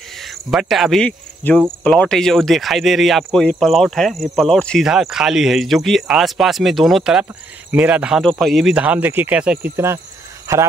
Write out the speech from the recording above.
But अभी जो plot है जो दिखाई दे रही है आपको, ये प्लॉट है, ये प्लॉट सीधा खाली है, जो कि आसपास में दोनों तरफ मेरा धान रोपा। ये भी धान देखिए कैसा कितना हरा।